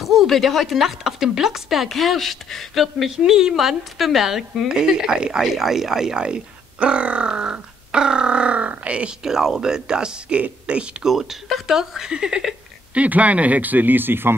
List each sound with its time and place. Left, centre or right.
0.0 s speech: centre; by 9.1 s right
9.2 s speech: centre
11.1 s speech: centre
13.0 s speech: right